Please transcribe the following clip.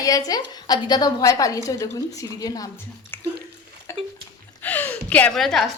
আছে আর দিদা তো ভয় পালিয়েছে, ওই দেখুন সিঁড়ি দিয়ে নামছে। ক্যামেরাতে।